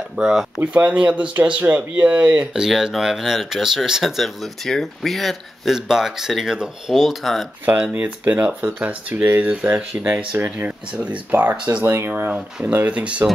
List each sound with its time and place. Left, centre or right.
0.2 s speech: centre
0.6 s speech: right
2.5 s speech: centre
4.2 s speech: centre
5.9 s speech: centre
6.9 s speech: centre
7.9 s speech: right